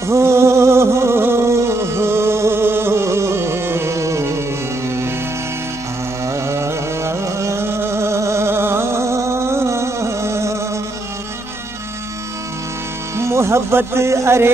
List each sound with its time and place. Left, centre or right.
0.0 s music: right
6.2 s carnatic music: right
13.2 s speech: right